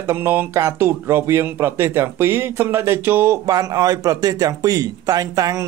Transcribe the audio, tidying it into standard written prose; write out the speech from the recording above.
ទំនងការទូតរវាងប្រទេសទាំងពីរ សម្ដេចតេជោបានឲ្យប្រទេសទាំងពីរតែងតាំង